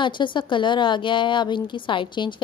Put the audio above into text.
अच्छा सा कलर आ गया है। अब इनकी साइड चेंज।